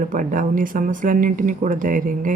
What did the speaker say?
పడ్డావు. నీ సమస్యలన్నింటినీ కూడా ధైర్యంగా.